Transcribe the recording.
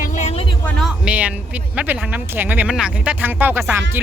แรงๆเลยดีกว่าเนาะ แมนพี่มันเป็นถังน้ำแข็งแม่มันหนักแต่ถังเป้าก็3 กิ